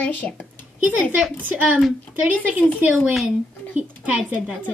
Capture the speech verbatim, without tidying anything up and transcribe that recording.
Ship. He said thir- um, thirty seconds till win. He, Tad said that to.